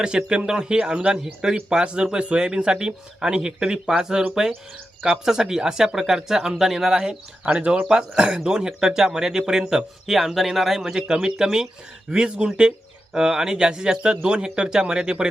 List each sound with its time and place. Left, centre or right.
0.0 s speech: right
5.2 s speech: centre